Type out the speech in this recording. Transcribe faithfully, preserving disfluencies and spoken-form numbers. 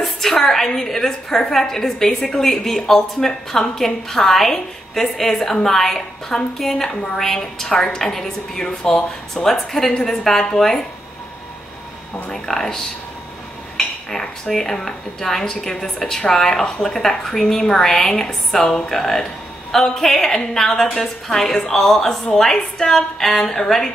Tart, I mean, it is perfect. It is basically the ultimate pumpkin pie. This is my pumpkin meringue tart and it is beautiful. So let's cut into this bad boy. Oh my gosh. I actually am dying to give this a try. Oh, look at that creamy meringue. So good. Okay, and now that this pie is all sliced up and ready